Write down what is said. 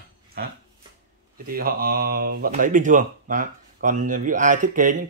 Đó. Thì họ vẫn lấy bình thường. Đó. Còn ví dụ ai thiết kế những